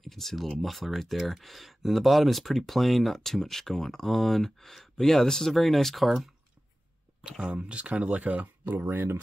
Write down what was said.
You can see the little muffler right there. And then the bottom is pretty plain, not too much going on. But yeah, this is a very nice car. Just kind of like a little random